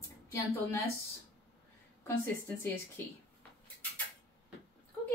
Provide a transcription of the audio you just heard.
Gentleness, consistency is key.